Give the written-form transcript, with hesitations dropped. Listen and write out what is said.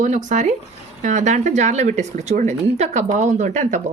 ఒకసారి దాంట్లో జార్లో పెట్టేసుకుంటారు. చూడండి ఎంత బాగుందో అంటే అంత బాగుంది.